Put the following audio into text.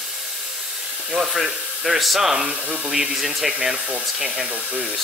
You know what, there are some who believe these intake manifolds can't handle boost.